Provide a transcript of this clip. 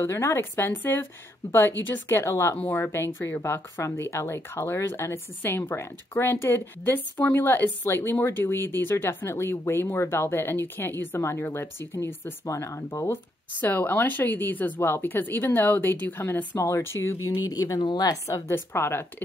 They're not expensive, but you just get a lot more bang for your buck from the LA Colors, and it's the same brand. Granted, this formula is slightly more dewy. These are definitely way more velvet, and you can't use them on your lips. You can use this one on both. So I want to show you these as well, because even though they do come in a smaller tube, you need even less of this product.